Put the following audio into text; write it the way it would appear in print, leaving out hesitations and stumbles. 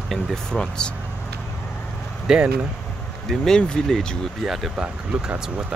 In the front. Then the main village will be at the back. Look at what.